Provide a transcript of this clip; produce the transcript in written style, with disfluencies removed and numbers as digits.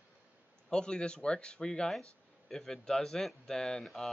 Hopefully this works for you guys. If it doesn't, then